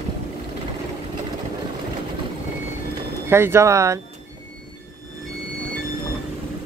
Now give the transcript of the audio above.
开始装满。